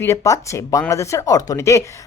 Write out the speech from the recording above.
ফিরে পাচ্ছে বাংলাদেশের অর্থনীতি।